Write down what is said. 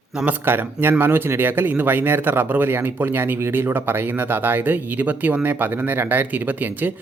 നമസ്കാരം, ഞാൻ മനോജ് നെടിയാക്കൽ. ഇന്ന് വൈകുന്നേരത്തെ റബ്ബർ വിലയാണ് ഇപ്പോൾ ഞാൻ ഈ വീഡിയോയിലൂടെ പറയുന്നത്. അതായത് 21/11/2025.